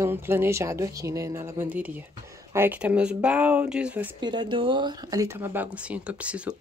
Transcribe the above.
Um planejado aqui, né, na lavanderia. Aí aqui tá meus baldes, o aspirador. Ali tá uma baguncinha que eu preciso